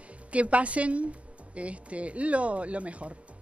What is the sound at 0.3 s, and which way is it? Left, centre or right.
Speech, right.